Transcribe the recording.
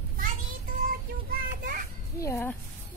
Tadi itu juga ada. Iya.